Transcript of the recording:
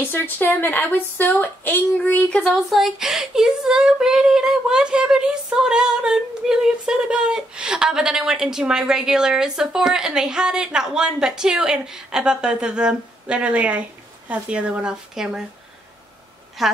Researched him and I was so angry because I was like, he's so pretty and I want him and he's sold out. I'm really upset about it. But then I went into my regular Sephora and they had it, not one but two, and I bought both of them. Literally, I have the other one off camera.